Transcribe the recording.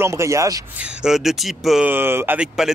Embrayage de type avec palette.